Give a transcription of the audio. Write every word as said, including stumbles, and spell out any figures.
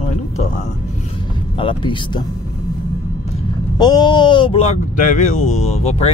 Venuto a, alla pista. Oh, Black Devil, vo.